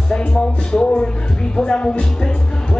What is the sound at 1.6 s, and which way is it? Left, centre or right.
Speech, left.